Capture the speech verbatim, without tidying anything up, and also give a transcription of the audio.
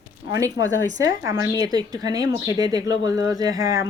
অনেক মজা হয়েছে। আমার মেয়ে তো একটুখানি মুখে দিয়ে দেখলো, বললো যে হ্যাঁ।